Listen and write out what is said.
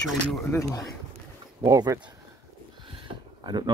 Show you a little more of it. I don't know.